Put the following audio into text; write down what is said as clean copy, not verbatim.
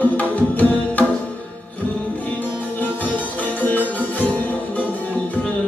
تو این قفس که.